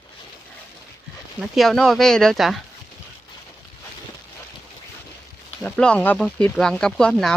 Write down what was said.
มาเที่ยวนอร์เวย์เด้อจ้ะ รับรองว่าบ่ผิดหวังกับความหนาว